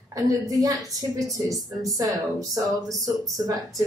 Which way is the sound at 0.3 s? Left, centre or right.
Right.